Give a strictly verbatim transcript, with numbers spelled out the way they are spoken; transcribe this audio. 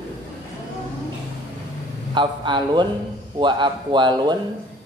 Af'alun wa aqwalun.